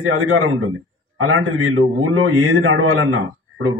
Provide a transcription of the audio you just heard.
అధికారం ఉంటుంది. అలాంటిది వీళ్ళు ఊళ్ళో ఏది నడవాలన్నా ఇప్పుడు.